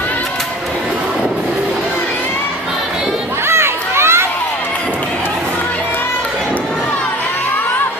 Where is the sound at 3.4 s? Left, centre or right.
Right.